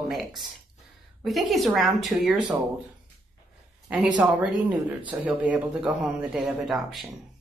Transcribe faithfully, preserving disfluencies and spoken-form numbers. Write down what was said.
Mix. We think he's around two years old, and he's already neutered, so he'll be able to go home the day of adoption.